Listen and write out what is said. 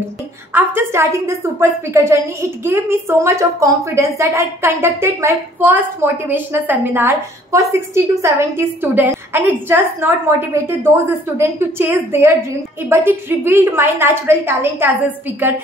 After starting the Super Speaker journey, it gave me so much of confidence that I conducted my first motivational seminar for 60 to 70 students, and it just not motivated those students to chase their dreams, but it revealed my natural talent as a speaker.